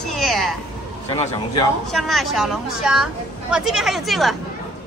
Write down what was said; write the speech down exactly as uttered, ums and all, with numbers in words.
谢。香辣小龙虾。香辣小龙虾，哇，这边还有这个。